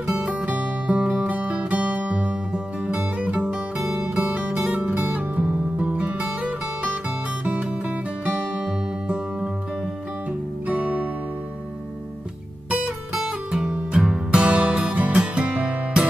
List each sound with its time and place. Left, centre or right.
0.0 s music: centre
0.3 s music: right
8.3 s music: centre
10.7 s music: right
12.7 s music: centre
14.5 s music: right